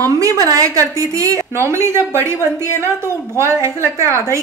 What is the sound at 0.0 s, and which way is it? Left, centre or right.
A woman's voice, right.